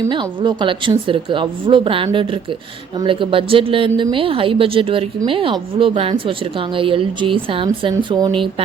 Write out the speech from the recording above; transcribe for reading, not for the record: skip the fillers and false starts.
அவ்வளோ கலெக்ஷன்ஸ் இருக்குது, அவ்வளோ பிராண்டட் இருக்குது. நம்மளுக்கு பட்ஜெட்லேருந்துமே ஹை பட்ஜெட் வரைக்குமே அவ்வளோ பிராண்ட்ஸ் வச்சுருக்காங்க. LG, Samsung, Sony.